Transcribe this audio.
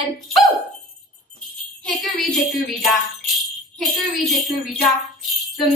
Boo! Hickory dickory dock, hickory dickory dock. The